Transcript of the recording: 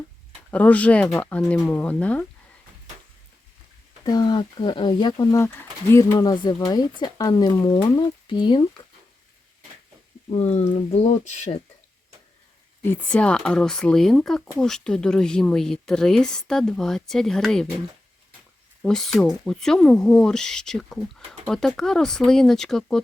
Рожева анемона. Так, як вона вірно називається? Анемона Pink Bloodshed. І ця рослинка коштує, дорогі мої, 320 гривень. Ось у цьому горщику. Отака рослиночка.